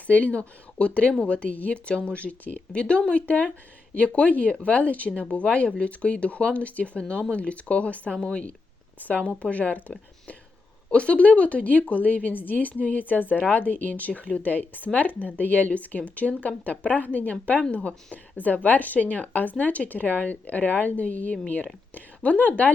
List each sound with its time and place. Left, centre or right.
0.1 s a woman's voice: left